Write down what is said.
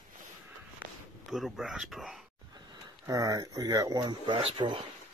Little Bass Pro. Alright, we got one Bass Pro.